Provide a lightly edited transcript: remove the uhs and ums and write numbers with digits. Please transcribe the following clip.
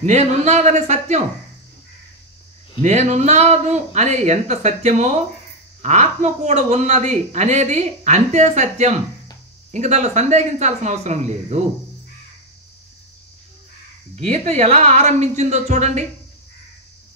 నేనున్నాదనే సత్యం, నేనున్నాను అనే ఎంత సత్యమో ఆత్మ కూడా ఉన్నది అనేది అంతే సత్యం. ఇంక దానిలో సందేహించాల్సిన అవసరం లేదు. గీత ఎలా ఆరంభించిందో చూడండి.